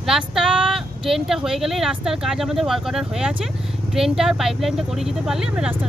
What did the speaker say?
রাস্তা ড্রেনটা হয়ে গেলেই রাস্তার কাজ আমাদের ওয়ার্ক অর্ডার হয়ে আছে। ড্রেনটা আর পাইপলাইনটা করে যেতে পারলে আমরা রাস্তার।